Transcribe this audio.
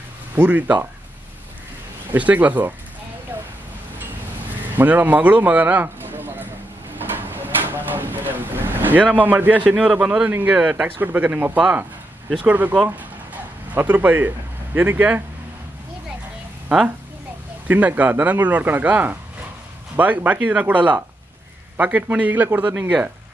ಪೂರ್ವಿತಾ ಎಷ್ಟೇ ಕ್ಲಾಸು? ಮಂಜುಳ ಮಗಳು ಮಗನಾ? ಏನಮ್ಮ ಮಾಡ್ತೀಯಾ? ಶನಿವಾರ ಭಾನುವಾರ ನಿಂಗೆ ಟ್ಯಾಕ್ಸ್ ಕೊಡ್ಬೇಕಾ ನಿಮ್ಮಪ್ಪ? ಎಷ್ಟು ಕೊಡಬೇಕು? 10 ರೂಪಾಯಿ. ಏನಕ್ಕೆ? ಹಾಂ, ತಿನ್ನಕ್ಕ? ದನಗಳು ನೋಡ್ಕೊಳಕ? ಬಾಕಿ ದಿನ ಕೊಡಲ್ಲ. ಪಾಕೆಟ್ ಮನಿ ಈಗಲೇ ಕೊಡ್ತಾರೆ ನಿಂಗೆ.